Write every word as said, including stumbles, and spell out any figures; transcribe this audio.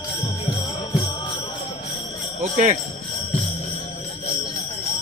Okay.